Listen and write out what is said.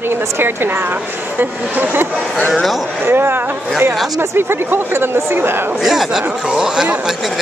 In this character now. I don't know. Yeah. It must be pretty cool for them to see, though. Yeah, that'd be cool. I think.